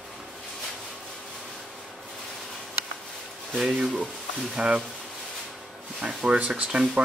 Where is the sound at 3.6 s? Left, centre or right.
Centre.